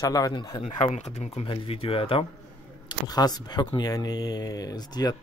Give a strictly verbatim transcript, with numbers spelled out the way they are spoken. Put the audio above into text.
شاء الله غادي نحاول نقدم لكم هذا الفيديو هذا الخاص بحكم يعني ازدياد.